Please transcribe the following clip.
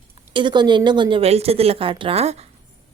இது கொஞ்சம் இன்னும் கொஞ்சம் வெளிச்சத்தில் காட்டுறேன்.